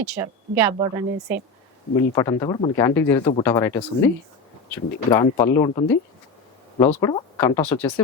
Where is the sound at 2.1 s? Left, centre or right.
Centre.